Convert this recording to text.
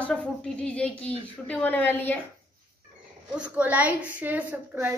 Master food TTJ की shooting होने वाली है, उसको like, share, subscribe.